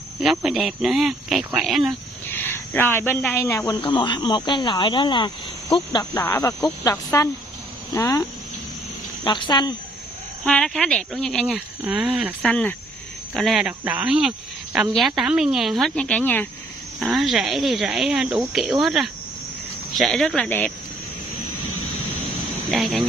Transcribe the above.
Gốc thì đẹp nữa ha, cây khỏe nữa. Rồi bên đây nè, Quỳnh có một cái loại đó là cúc đọt đỏ và cúc đọt xanh. Đó, đọt xanh, hoa nó khá đẹp luôn nha cả nhà. Đọt xanh nè, còn đây là đọt đỏ ha. Đồng giá 80.000 hết nha cả nhà. Đó, rễ thì rễ đủ kiểu hết rồi, rễ rất là đẹp. Đây cả nhà.